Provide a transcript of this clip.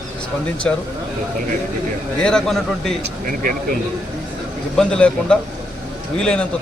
స్పందించారు. ఏ రకమైనటువంటి ఇబ్బంది లేకుండా వీలైనంత.